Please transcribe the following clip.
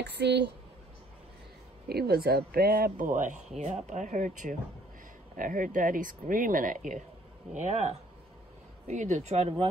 Lexi, he was a bad boy. Yep, I heard you. I heard Daddy screaming at you. Yeah. What you do? Try to run?